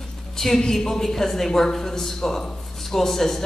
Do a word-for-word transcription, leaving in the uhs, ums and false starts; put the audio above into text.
Two people because they work for the school, school system.